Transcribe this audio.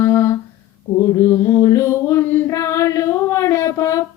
కుడుములు ఉండ్రాళ్ళు వడపప్పు.